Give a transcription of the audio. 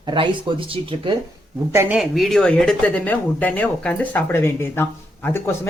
Rice கொதிச்சிட்டு இருக்கு. உடனே வீடியோ எடுத்ததுமே உடனே உட்காந்து சாப்பிட வேண்டியதுதான். அதுக்கோசமே.